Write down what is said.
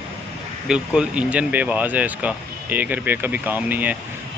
बिल्कुल इंजन बेआवाज़ है इसका, 1 रुपये का भी काम नहीं है।